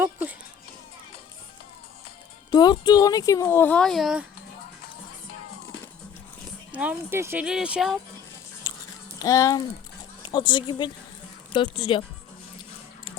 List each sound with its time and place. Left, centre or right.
0.0 s children playing: centre
2.5 s speech: centre
6.7 s speech: centre
8.7 s a sound: centre
9.1 s speech: centre